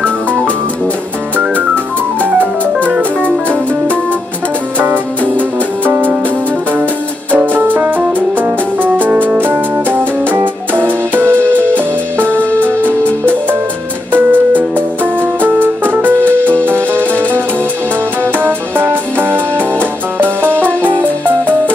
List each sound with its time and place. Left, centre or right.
4.7 s music: right
7.3 s music: right
14.1 s music: right
18.4 s music: right